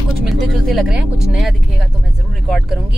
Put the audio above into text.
कुछ मिलते जुलते लग रहे हैं, कुछ नया दिखेगा तो मैं ज़रूर रिकॉर्ड करूंगी।